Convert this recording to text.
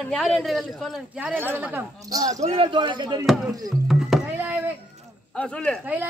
யார் என்று விளக்கம்? சொல்லுங்க தோழர், தெரியும். கைலாயமே. சொல்லு. கைலாய.